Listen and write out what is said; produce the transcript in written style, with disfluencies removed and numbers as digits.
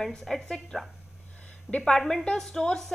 Etc. Departmental stores.